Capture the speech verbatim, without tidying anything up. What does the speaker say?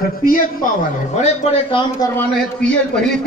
पिए पावर है, बड़े बड़े काम करवाने हैं, पिए पहले।